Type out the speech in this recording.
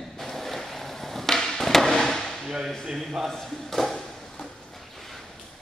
You got any see me, Boss?